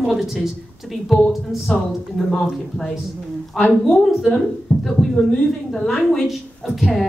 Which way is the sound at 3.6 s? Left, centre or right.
Centre.